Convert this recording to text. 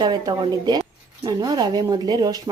ರವೆ ತೊಗೊಂಡಿದ್ದೆ ನಾನು. ರವೆ ಮೊದಲೇ ರೋಸ್ಟ್.